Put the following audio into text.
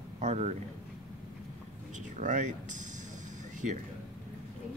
Artery, which is right here.